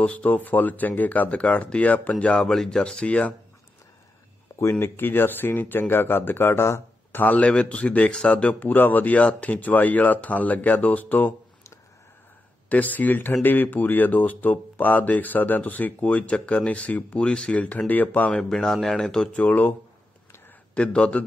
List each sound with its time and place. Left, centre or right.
0.0 s speech: left
2.4 s speech: centre
2.8 s speech: left
4.6 s speech: left
7.2 s speech: left
8.6 s speech: left
12.6 s speech: left
18.3 s speech: centre
19.3 s speech: left
20.7 s speech: left